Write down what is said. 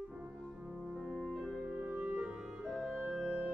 (no speech)